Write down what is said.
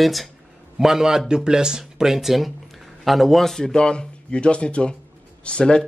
Manual duplex printing. And once you're done, you just need to select.